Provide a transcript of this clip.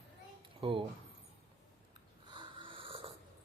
हो.